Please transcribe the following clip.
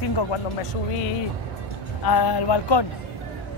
Cuando me subí al balcón.